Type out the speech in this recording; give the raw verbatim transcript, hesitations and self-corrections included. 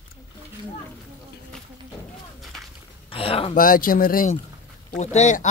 Vaya, Chimirrín. Usted.